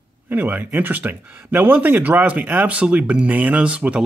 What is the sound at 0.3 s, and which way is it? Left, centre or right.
Speech, right.